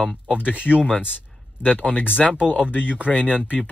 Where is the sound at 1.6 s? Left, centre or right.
Left.